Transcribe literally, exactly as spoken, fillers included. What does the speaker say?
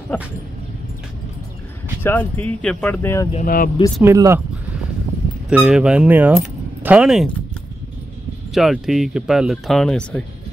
चल ठीक है, पढ़ते हैं जनाब बिस्मिल्लाह ते वहने थाने। चल ठीक है, पहले थाने सही।